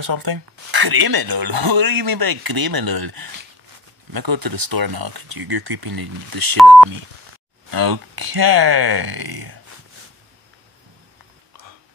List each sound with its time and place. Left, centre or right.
0.0 s speech: right
7.7 s speech: right